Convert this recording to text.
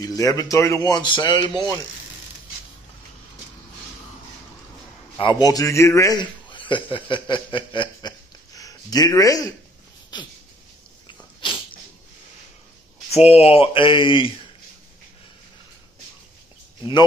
11:31 Saturday morning. I want you to get ready. Get ready for a no.